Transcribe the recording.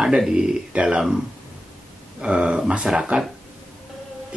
Ada di dalam masyarakat.